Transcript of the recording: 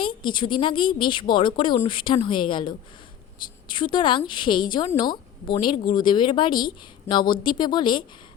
কিছুদিন আগেই বেশ বড় করে অনুষ্ঠান হয়ে গেল। সুতরাং সেই জন্য বোনের গুরুদেবের বাড়ি নবদ্বীপে বলে।